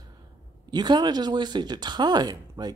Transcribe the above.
You kind of just wasted your time. Like,